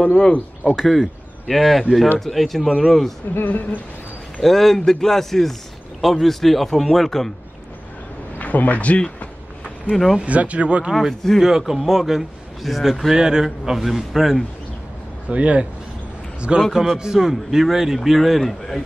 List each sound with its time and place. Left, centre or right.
0.0 s speech: centre
0.8 s a man's voice: centre
3.4 s speech: left
4.4 s a man's voice: centre
8.4 s speech: left
10.2 s speech: right
10.9 s a man's voice: centre
13.1 s a man's voice: centre
15.2 s a man's voice: right
17.0 s a man's voice: centre